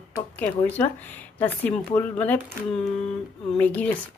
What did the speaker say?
পটককৈ হৈ যোৱা এটা চিম্পুল মানে মেগী ৰেচিপি।